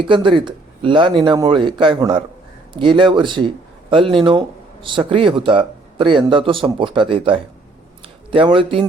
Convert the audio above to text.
एकंदरीत ला निनामुळे काय होणार? गेल्या वर्षी अल निनो सक्रिय होता, तर यंदा तो संपुष्टात येत आहे. त्यामुळे 3.